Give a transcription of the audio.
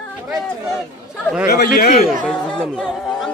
ভাই, আপনি কি? ভাই, বুঝলাম না।